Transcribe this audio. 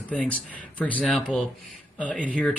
Things. For example, adhere